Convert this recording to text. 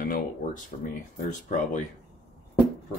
I know what works for me. There's probably